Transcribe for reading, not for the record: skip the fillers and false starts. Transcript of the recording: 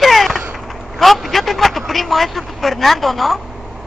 Job, yo tengo a tu primo, es tu Fernando, ¿no?